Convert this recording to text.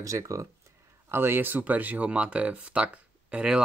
Řekl. Ale je super, že ho máte v tak.